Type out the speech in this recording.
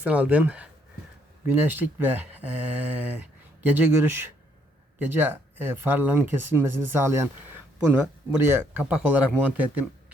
Aldığım güneşlik ve gece görüş, gece farlarının kesilmesini sağlayan bunu buraya kapak olarak monte ettim.